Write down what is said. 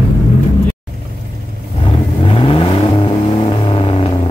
(no speech)